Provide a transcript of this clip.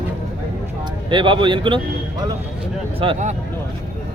A Babu ఎనుకును sir.